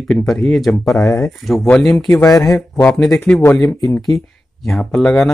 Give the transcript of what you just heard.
Pin पर ही ये jumper आया है। जो वॉल्यूम की वायर है वो आपने देख ली, वॉल्यूम इन की यहाँ पर लगाना।